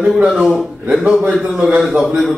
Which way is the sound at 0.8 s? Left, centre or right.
Centre.